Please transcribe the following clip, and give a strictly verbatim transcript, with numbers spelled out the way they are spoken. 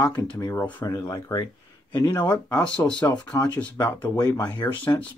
Talking to me real friendly like, right? And you know what? I was so self-conscious about the way my hair scent